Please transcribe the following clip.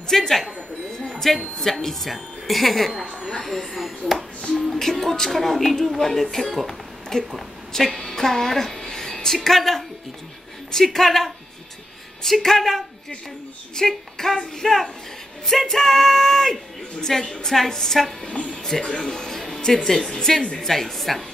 ぜんざい、ぜんざいさん。結構力いるわね。結構結構力力いる、力いる、力いる、力、ぜんざい、ぜんざいさん、ぜんざいさん。